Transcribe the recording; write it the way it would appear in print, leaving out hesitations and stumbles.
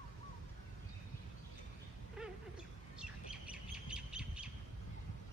(no speech)